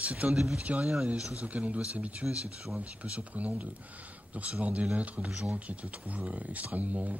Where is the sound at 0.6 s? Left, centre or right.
Right.